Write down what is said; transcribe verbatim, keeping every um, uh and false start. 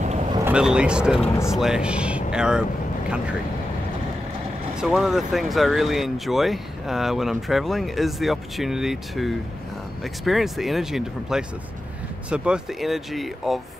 Middle Eastern slash Arab country. So one of the things I really enjoy uh, when I'm traveling is the opportunity to um, experience the energy in different places. So both the energy of